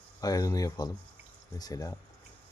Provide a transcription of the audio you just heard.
Ayarını yapalım. Mesela.